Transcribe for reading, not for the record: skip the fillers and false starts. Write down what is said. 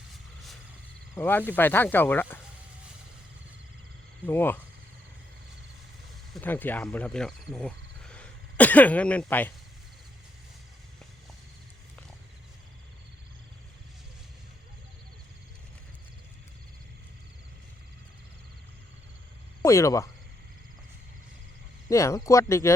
เพราะว่าที่ไปทางเจ้าหมดละ หนู ไปทางที่อามหมดแล้วพี่น้องหนู งั้นมันไป โอ้ยหรอบ่ เนี่ยมันกวดอีกเลย